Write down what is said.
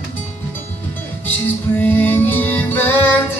She's bringing back.